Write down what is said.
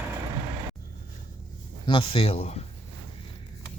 На силу.